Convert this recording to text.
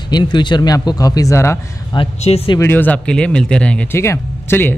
In future में आपको काफ़ी ज़्यादा अच्छे से वीडियोज़ आपके लिए मिलते रहेंगे, ठीक है। चलिए।